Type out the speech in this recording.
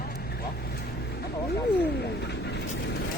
Ooh.